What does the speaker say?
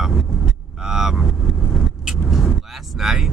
Last night,